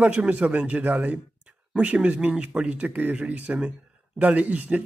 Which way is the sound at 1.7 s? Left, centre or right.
Centre.